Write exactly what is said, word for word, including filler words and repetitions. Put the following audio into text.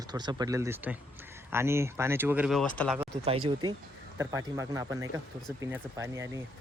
थोडंसं पडलेलं दिसतोय आणि पाण्याची वगैरे व्यवस्था लागत पाहिजे होती, तर पाठीमागनं आपण नाही का थोडंसं पिण्याचं पाणी आणि.